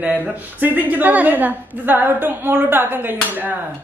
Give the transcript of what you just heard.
So ഇത് എനിക്ക് തോന്നുന്നത് ഇത് താഴോട്ടും മുകളിലോട്ടും ആക്കാൻ കഴിയുന്നില്ല.